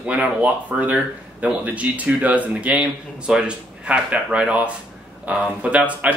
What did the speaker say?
Went out a lot further than what the G2 does in the game, so I just hacked that right off. But I